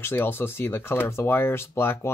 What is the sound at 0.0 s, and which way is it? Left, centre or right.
Speech, left.